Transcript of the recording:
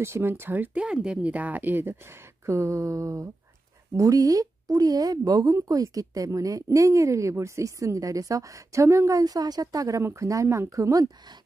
주시면 절대 안 됩니다. 예, 그 물이 뿌리에 머금고 있기 때문에 냉해를 입을 수 있습니다. 그래서 저면관수 하셨다 그러면 그날만큼은